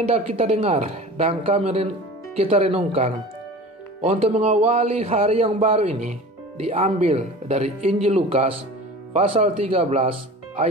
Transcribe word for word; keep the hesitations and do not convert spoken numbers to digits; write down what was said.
Hendak kita dengar dan kami kita renungkan untuk mengawali hari yang baru ini diambil dari Injil Lukas pasal tiga belas.